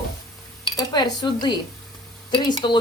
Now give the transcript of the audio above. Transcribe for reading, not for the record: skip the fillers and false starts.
Тепер сюди 3 столові.